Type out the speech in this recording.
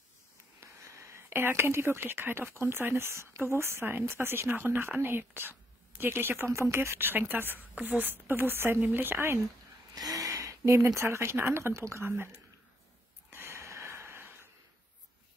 Er erkennt die Wirklichkeit aufgrund seines Bewusstseins, was sich nach und nach anhebt. Jegliche Form von Gift schränkt das Bewusstsein nämlich ein. Neben den zahlreichen anderen Programmen.